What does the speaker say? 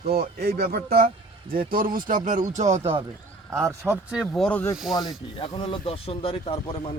তো এই ব্যাপারটা যে তরমুজটা আপনার উঁচা হতে হবে। আর সবচেয়ে বড় যে কোয়ালিটি এখন হলো দর্শনদারি, তারপরে মানুষ।